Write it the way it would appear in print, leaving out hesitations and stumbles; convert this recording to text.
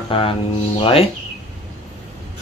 Akan mulai.